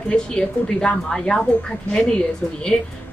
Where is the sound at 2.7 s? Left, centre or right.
Left.